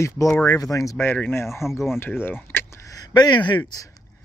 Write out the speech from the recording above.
Leaf blower, everything's battery now. I'm going to though. But anywho, hoots.